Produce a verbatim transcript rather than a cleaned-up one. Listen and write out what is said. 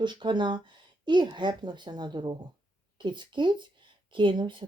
Тушкана і гепнувся на дорогу. Киць-киць кинувся.